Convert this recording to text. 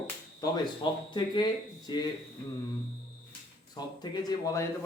তবে সব থেকে যে বলা যেতে পারে।